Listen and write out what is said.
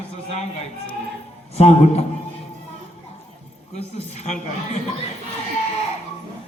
कसं सांगायचं? सांगून टाक. कसं सांगायचं?